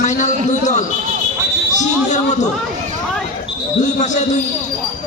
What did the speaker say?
Final দুই দল সিংহের মতো, দুই পাশে দুই।